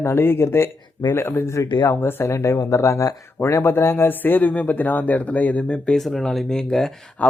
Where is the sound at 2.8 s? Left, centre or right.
Left.